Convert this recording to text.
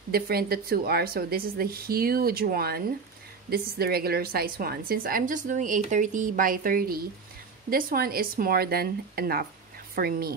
Different the two are. So this is the huge one. This is the regular size one. Since I'm just doing a 30 by 30, this one is more than enough for me.